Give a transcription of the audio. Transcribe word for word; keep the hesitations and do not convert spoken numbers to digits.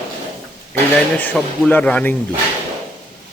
এই লাইনের সবগুলা রানিং দুধ।